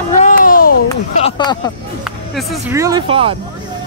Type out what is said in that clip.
Roll! This is really fun.